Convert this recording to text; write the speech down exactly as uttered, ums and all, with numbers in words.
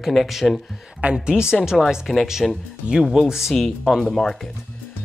Connection and decentralized connection you will see on the market.